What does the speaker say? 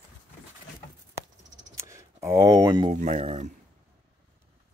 Oh, I moved my arm.